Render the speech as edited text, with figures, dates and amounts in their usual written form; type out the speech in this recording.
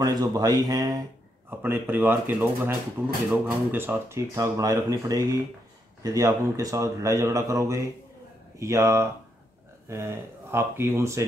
अपने जो भाई हैं, अपने परिवार के लोग हैं, कुटुंब के लोग हैं, उनके साथ ठीक ठाक बनाए रखनी पड़ेगी। यदि आप उनके साथ लड़ाई झगड़ा करोगे या आपकी उनसे।